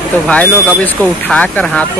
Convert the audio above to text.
तो भाई लोग अब इसको उठाकर हाथों।